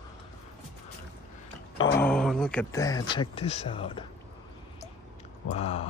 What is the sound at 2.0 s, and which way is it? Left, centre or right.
Speech, centre.